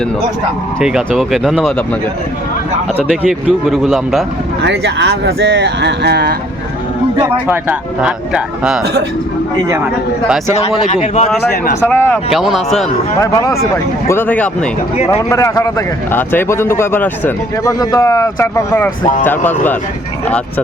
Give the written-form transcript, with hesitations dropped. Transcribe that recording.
জন্য। ঠিক আছে, ওকে, ধন্যবাদ আপনাকে। আচ্ছা, দেখি একটু গরুগুলো আমরা। আর এই যে আর আছে ছয়টা, আটটা। হ্যাঁ। এই যে আমার। ভাই, আসসালামু আলাইকুম। সালাম। কেমন আছেন? ভাই ভালো আছি ভাই। কোথা থেকে আপনি? ব্রাহ্মণবাড়ি আখাড়া থেকে। আচ্ছা, এই পর্যন্ত কয়বার আসছেন? এ পর্যন্ত 4-5 বার আসছি। 4-5 বার। আচ্ছা।